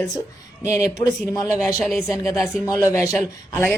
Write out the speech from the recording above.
తెలుసు. నేను ఎప్పుడు సినిమాల్లో వేషాలు వేసాను కదా, ఆ సినిమాల్లో వేషాలు అలాగే.